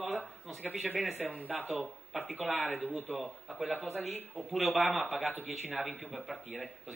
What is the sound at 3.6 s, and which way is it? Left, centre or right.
A man's voice, centre.